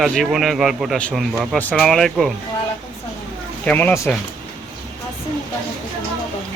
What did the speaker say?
তার জীবনের গল্পটা শুনবো। আপা, আসসালামু আলাইকুম। ওয়ালাইকুম সালাম। কেমন আছেন? আছি মোটামুটি কোনো রকম।